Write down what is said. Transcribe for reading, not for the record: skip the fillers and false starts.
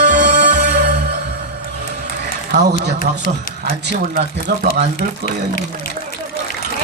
아우, 이제 박수 안 치면 나 대가박 안 들 거야 이제.